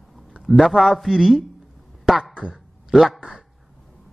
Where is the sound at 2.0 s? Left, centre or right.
Centre.